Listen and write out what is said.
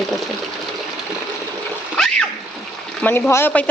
মানে ভয়ও পাইতে।